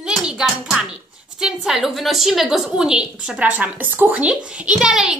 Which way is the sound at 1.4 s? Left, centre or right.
Centre.